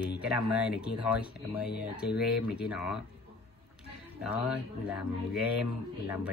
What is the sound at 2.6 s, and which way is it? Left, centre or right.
Speech, centre.